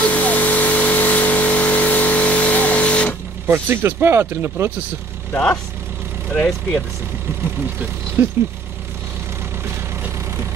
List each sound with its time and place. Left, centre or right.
0.0 s vehicle: centre
3.4 s speech: right
6.3 s speech: centre
8.2 s speech: right